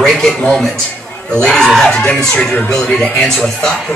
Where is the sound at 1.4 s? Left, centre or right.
Centre.